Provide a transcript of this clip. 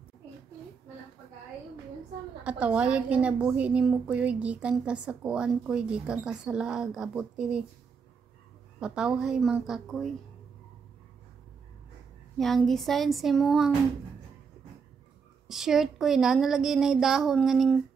Atawayag kinabuhi nimo, kuy, gikan ka sa kuan, kuy, gikan ka sa laag abot diri. Patawhay man ka, kuy. Nya ang design sa imong shirt, kuy, naa na lagi nay dahon nga ning.